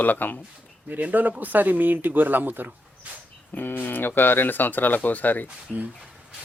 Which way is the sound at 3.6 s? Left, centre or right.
Left.